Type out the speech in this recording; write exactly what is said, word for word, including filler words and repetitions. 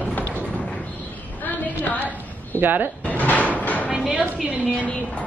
Uh, maybe not. You got it? My nails came in handy.